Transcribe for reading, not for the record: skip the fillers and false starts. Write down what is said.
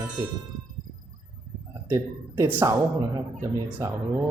ติดเสานะครับ จะมีเสา